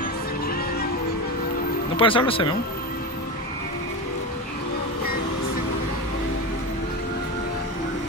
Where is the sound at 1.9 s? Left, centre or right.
Centre.